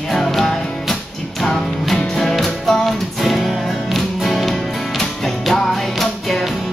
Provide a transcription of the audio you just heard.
อะไรที่ทำให้เธอต้องเจ็บ ก็อย่าให้ต้องเก็บ